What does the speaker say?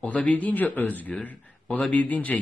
Olabildiğince özgür, olabildiğince